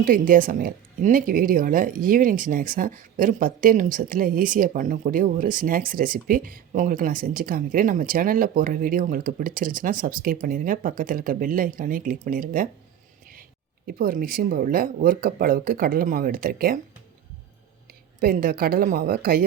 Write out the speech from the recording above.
To India சமையல். இன்றைக்கி வீடியோவில் ஈவினிங் ஸ்நாக்ஸாக வெறும் 10 நிமிஷத்தில் ஈஸியாக பண்ணக்கூடிய ஒரு ஸ்நாக்ஸ் ரெசிபி உங்களுக்கு நான் செஞ்சு காமிக்கிறேன். நம்ம சேனலில் போகிற வீடியோ உங்களுக்கு பிடிச்சிருந்துச்சுன்னா சப்ஸ்கிரைப் பண்ணிடுங்க. பக்கத்தில் இருக்க பெல் ஐக்கானே கிளிக் பண்ணிடுங்க. இப்போ ஒரு மிக்சிங் பவுலில் ஒரு கப் அளவுக்கு கடலை மாவு எடுத்திருக்கேன். இப்போ இந்த கடலை மாவை கையை